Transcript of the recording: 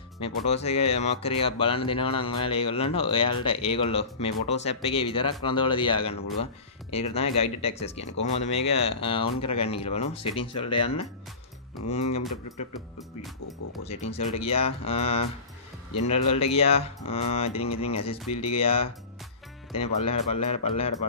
මේ ෆොටෝස් එක මොකක් හරි එකක් බලන්න දෙනවා නම් ඔයාලා ඒගොල්ලන්ට ඔයාලට ඒගොල්ලෝ මේ ෆොටෝස් ඇප් එකේ විතරක් රඳවලා තියාගන්න පුළුවන්. ඒකට තමයි ගයිඩඩ් ඇක්සස් කියන්නේ. කොහොමද මේක ඔන් කරගන්නේ කියලා බලමු. සෙටින්ග්ස් වලට යන්න. කෝ සෙටින්ග්ස් වලට ගියා. ජෙනරල් වලට ගියා. ඉතින් ඇක්සසිබිලිටි ගියා. එතන පල්ලෙහාට පල්ලෙහාට පල්ලෙහාට.